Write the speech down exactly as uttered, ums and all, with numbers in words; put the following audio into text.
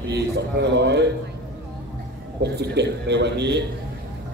ปี สองพันห้าร้อย หกสิบเจ็ด ในวันนี้